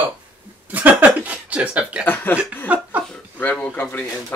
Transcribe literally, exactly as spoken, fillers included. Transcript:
Oh. Just have gas. Red Bull Company and.